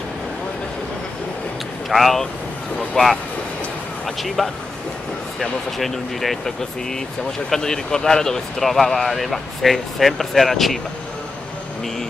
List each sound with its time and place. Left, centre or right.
1.9 s speech: centre